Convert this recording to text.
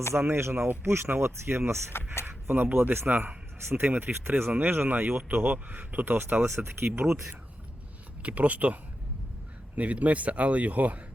Занижена, опущена. От є в нас, вона була десь на сантиметрів 3 занижена, і от того тут остався такий бруд, який просто не відмився, але його.